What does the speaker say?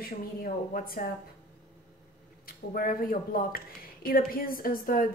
Social media or WhatsApp or wherever you're blocked, it appears as though